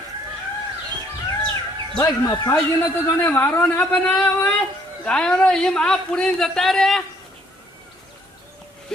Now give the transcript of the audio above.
બસ મફાજીનો તો તને વારો ના બનાવ્યો હોય, ગાયોનો એમ આ પૂરીને જતા રે.